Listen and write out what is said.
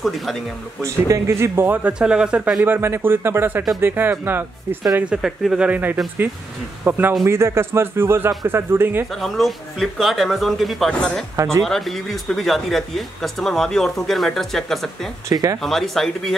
को दिखा देंगे हम लोग। ठीक है अंकित जी, बहुत अच्छा लगा सर, पहली बार मैंने खुद इतना बड़ा सेटअप देखा है अपना इस तरह से फैक्ट्री वगैरह इन आइटम्स की। तो अपना उम्मीद है कस्टमर्स व्यूवर्स आपके साथ जुड़ेंगे। सर हम लोग फ्लिपकार्ट अमेजोन के भी पार्टनर हैं। हाँ जी। हमारा डिलीवरी उस पर भी जाती रहती है, कस्टमर वहाँ भी ऑर्थोकेयर मैट्रेस चेक कर सकते हैं। ठीक है। हमारी साइट भी है।